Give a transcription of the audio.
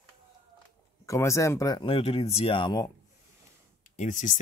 Come sempre noi utilizziamo il sistema.